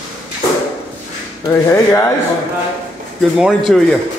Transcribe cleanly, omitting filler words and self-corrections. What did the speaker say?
Hey, hey guys. Good morning to you.